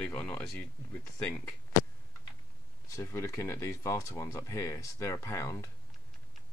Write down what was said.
Believe it or not, as you would think. So if we're looking at these Varta ones up here, so they're £1.